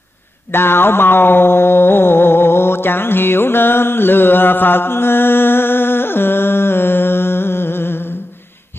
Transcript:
Đạo màu chẳng hiểu nên lừa Phật.